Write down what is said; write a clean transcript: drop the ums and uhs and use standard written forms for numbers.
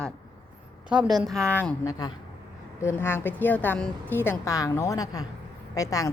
ชอบเดินทางนะคะ เดินทางไปเที่ยวตามที่ต่างๆเนาะนะคะ ไปต่าง